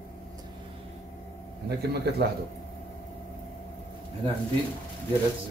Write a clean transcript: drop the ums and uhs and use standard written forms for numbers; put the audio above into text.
هنا كما كتلاحظوا هنا عندي ديال هاد.